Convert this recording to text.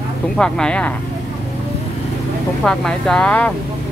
ถุงผักไหนอ่ะ ถุงผักไหนจ้า